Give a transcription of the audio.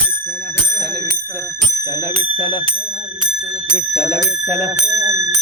Vitthal Vitthal Vitthal Vitthal Vitthal Vitthal.